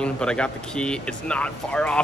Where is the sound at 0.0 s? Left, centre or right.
Centre.